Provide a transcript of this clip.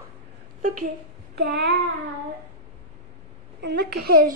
Look at that. And look at his